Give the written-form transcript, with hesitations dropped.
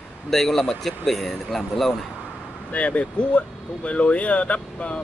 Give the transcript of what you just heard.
Đây cũng là một chiếc bể được làm từ lâu này. Đây là bể cũ ấy, cũng với lối đắp.